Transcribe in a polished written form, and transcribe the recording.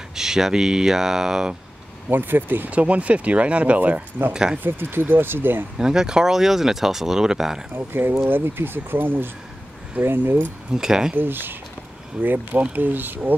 Chevy 150. It's a 150, right? Not a Bel Air. No, okay. 150 two-door sedan. And I got Carl here who's going to tell us a little bit about it. Okay, well, every piece of chrome was brand new. Okay. Bumpers, rear bumpers, all.